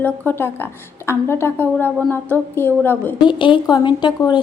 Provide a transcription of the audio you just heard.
লক্ষ টাকা। আমরা টাকা উড়াবো না তো কে উড়াবে? এই কমেন্টটা করে।